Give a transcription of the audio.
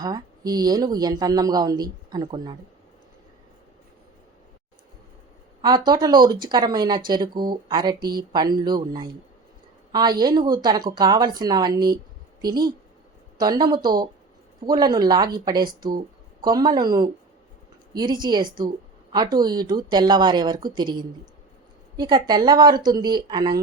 ఈ ఏనుగు ఎంత అందంగా ఉంది అనుకున్నాడు. ఆ తోటలో రుచికరమైన చెరుకు, అరటి పండ్లు ఉన్నాయి. ఆ ఏనుగు తనకు కావలసినవన్నీ తిని తొండముతో పూలను లాగి పడేస్తూ, కొమ్మలను ఇరిచివేస్తూ అటూ ఇటూ తెల్లవారే వరకు తిరిగింది. ఇక తెల్లవారుతుంది.